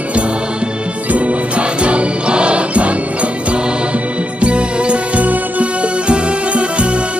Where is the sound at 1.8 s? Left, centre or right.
Right.